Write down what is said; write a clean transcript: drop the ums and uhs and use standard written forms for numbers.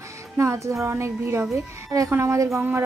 না তো ধরো অনেক ভিড় হবে। আর এখন আমাদের গঙ্গার।